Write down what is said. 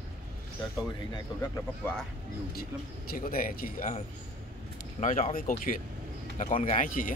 Cho tôi hiện nay tôi rất là vất vả, nhiều việc lắm. Chị có thể chị nói rõ cái câu chuyện là con gái chị.